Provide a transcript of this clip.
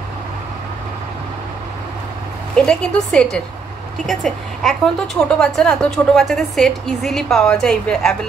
এটা কিন্তু সেটের, ঠিক আছে? এখন তো ছোট বাচ্চা না, তো ছোট বাচ্চাদের সেট ইজিলি পাওয়া যায়, অ্যাভেলেবল।